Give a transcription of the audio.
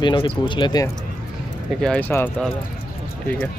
इनों की पूछ लेते हैं कि क्या हिसाब किताब है, ठीक है।